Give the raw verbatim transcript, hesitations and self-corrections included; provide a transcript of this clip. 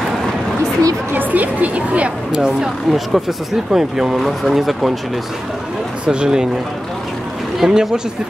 И сливки, сливки и хлеб. Да, мы же кофе со сливками пьем, у нас они закончились, к сожалению. У меня больше сливок.